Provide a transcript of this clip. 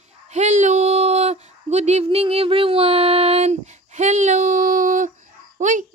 Hello! Good evening, everyone! Hello! Uy,